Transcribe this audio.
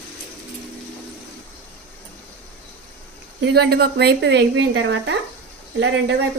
ఇదిగోండి, ఒకవైపు వేగిపోయిన తర్వాత ఇలా రెండో వైపు.